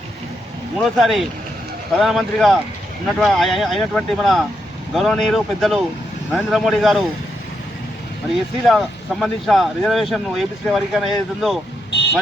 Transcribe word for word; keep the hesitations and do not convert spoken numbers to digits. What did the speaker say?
మూడోసారి ప్రధానమంత్రిగా ఉన్నటువంటి అయినటువంటి మన గౌరవనీయులు పెద్దలు నరేంద్ర మోడీ గారు మరి ఎస్సీల సంబంధించిన రిజర్వేషన్ ఏబీసీ వర్గీకరణ ఏదైతుందో.